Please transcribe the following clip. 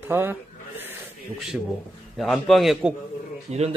65. 안방에 꼭 이런.